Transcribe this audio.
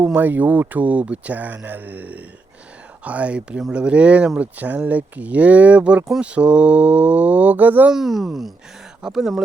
My YouTube channel. Hi പ്രിയമുള്ളവരെ, നമ്മുടെ ചാനലിലേക്ക് ഏവർക്കും സ്വാഗതം. അപ്പോൾ നമ്മൾ